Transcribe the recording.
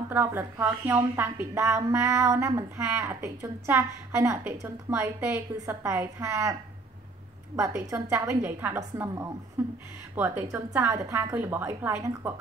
ទ្រផលិតផលខ្ញុំតាំងពីដើមមកណាមិនថាអតិជនចាស់ហើយនិងអតិជនថ្មីទេគឺសុទ្ធតែថាបើអតិជនចាស់វិញនិយាយថាដោះស្នឹមហ្មងព្រោះអតិជនចាស់ឲ្យតែថាឃើញរបស់អីប្លែកហ្នឹងគាត់។